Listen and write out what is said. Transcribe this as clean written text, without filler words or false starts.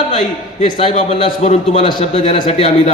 नाही, हे साईबाबांना स्मरून तुम्हाला शब्द देण्यासाठी आम्ही.